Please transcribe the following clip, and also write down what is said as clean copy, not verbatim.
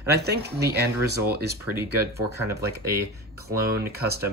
And I think the end result is pretty good for kind of like a clone custom